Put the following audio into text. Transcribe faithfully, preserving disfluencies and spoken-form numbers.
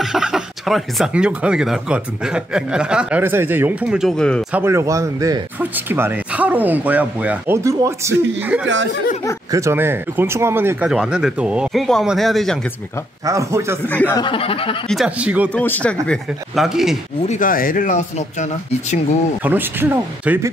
차라리 쌍욕하는 게 나을 것 같은데. 자, 그래서 이제 용품을 조금 사보려고 하는데. 솔직히 말해, 사러 온 거야 뭐야? 어디로 왔지? 이 자식. 그 전에 곤충 할머니까지 왔는데 또 홍보 한번 해야 되지 않겠습니까? 잘 오셨습니다. 이 자식어 또 시작이네. 락이, 우리가 애를 낳을 순 없잖아. 이 친구 결혼시키려고. 저희.